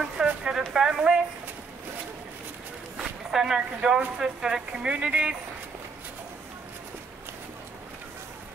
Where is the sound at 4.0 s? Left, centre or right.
Centre.